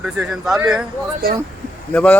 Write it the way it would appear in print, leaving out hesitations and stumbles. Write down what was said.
Session चालू आहे मस्त. हे बघा.